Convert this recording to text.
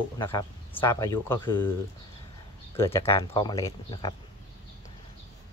นะครับ ทราบอายุก็คือ เกิดจากการเพาะเมล็ดนะครับ